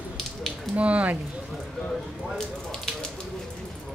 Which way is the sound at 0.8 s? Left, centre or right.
Right.